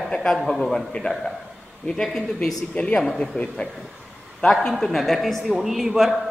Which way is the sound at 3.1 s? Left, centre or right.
Centre.